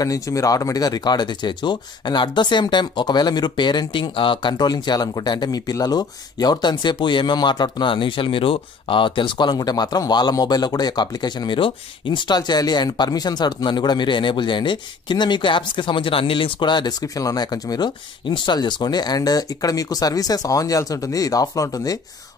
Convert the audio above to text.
నుంచి మీరు ఆటోమేటిక్గా రికార్డ్ అయితే చేయొచ్చు. And at the same time ఒకవేళ మీరు పేరెంటింగ్ కంట్రోలింగ్ చేయాలనుకుంటే, అంటే మీ పిల్లలు ఎవరితో ఎంతసేపు ఏమేమి మాట్లాడుతున్నారు అన్ని విషయాలు మీరు తెలుసుకోవాలనుకుంటే మాత్రం వాళ్ళ మొబైల్లో కూడా ఈ యొక్క అప్లికేషన్ మీరు ఇన్స్టాల్ చేయాలి. అండ్ పర్మిషన్స్ అడుగుతుందని కూడా మీరు ఎనేబుల్ చేయండి. కింద మీకు యాప్స్కి సంబంధించిన అన్ని లింక్స్ కూడా డిస్క్రిప్షన్లో ఉన్నాయి, కొంచెం మీరు ఇన్స్టాల్ చేసుకోండి. అండ్ ఇక్కడ మీకు సర్వీసెస్ ఆన్ చేయాల్సి ఉంటుంది, ఇది ఆఫ్లో ఉంటుంది.